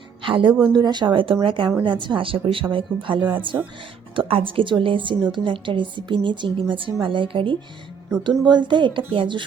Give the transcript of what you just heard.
Hello বন্ধুরা, সবাই তোমরা কেমন আছো? আশা করি সবাই খুব ভালো আছো। তো আজকে চলে এসেছি নতুন একটা রেসিপি নিয়ে, চিংড়ি মাছের মালাইকারি। নতুন বলতে এটা পেঁয়াজ।